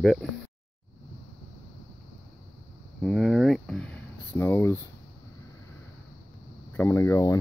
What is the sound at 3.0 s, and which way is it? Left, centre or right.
Speech, centre.